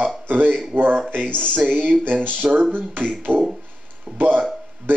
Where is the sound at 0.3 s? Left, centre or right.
Right.